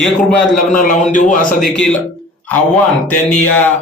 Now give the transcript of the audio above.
1 रुपयात लग्न लावून देऊ, असं देखील आव्हान त्यांनी या.